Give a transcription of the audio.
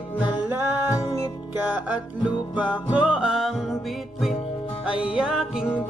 Na langit ka at lupa ko ang bituin ay aking.